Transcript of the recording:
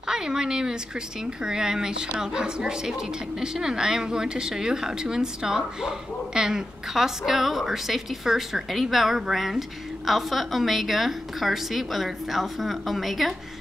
Hi, my name is Christine Curry. I am a child passenger safety technician, and I am going to show you how to install an Cosco or Safety 1st or Eddie Bauer brand Alpha Omega car seat, whether it's the Alpha Omega,